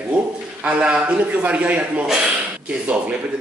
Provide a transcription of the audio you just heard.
Αλλά είναι πιο βαριά η ατμόσφαιρα. Και εδώ βλέπετε.